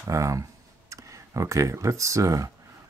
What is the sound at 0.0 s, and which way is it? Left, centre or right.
Speech, right.